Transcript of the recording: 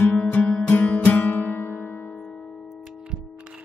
(no speech)